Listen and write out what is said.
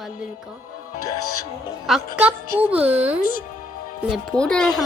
만들까? 아까 뽑은 네, 볼을.